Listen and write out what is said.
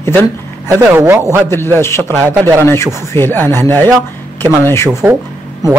إذا هذا هو، وهذا الشطر هذا اللي رانا نشوفوا فيه الآن هنايا كما رانا نشوفوا.